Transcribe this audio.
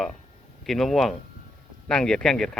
กินมะม่วง นั่งเหยียดแข้งเหยียดขา